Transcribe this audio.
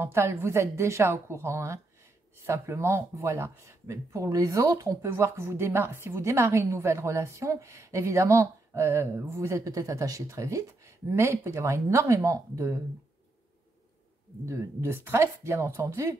Vous êtes déjà au courant, hein. Simplement, voilà. Mais pour les autres, on peut voir que si vous démarrez une nouvelle relation, évidemment, vous vous êtes peut-être attaché très vite, mais il peut y avoir énormément de stress, bien entendu.